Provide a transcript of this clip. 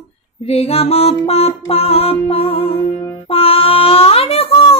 রে গা মা পা পা পা পার।